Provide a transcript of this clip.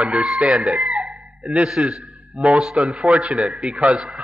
Understand it. And this is most unfortunate because